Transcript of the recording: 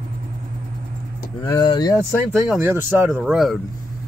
Yeah, same thing on the other side of the road.